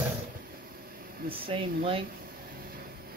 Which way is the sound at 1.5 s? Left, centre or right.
Right.